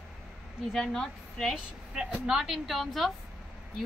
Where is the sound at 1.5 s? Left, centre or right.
Centre.